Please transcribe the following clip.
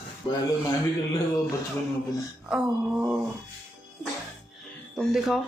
पहले मैं भी कर लेता बचपन में अपने। ओह, तुम दिखाओ।